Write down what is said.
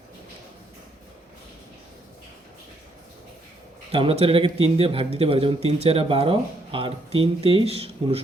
তো আমরা চাইলে এটাকে 3 দিয়ে ভাগ দিতে পারি, যেমন 3 4 12 আর 3 23 59।